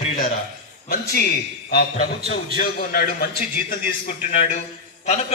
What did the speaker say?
ప్రియులారా, మంచి ప్రభుత్వ ఉద్యోగం ఉన్నాడు, మంచి జీతం తీసుకుంటున్నాడు. తనకు.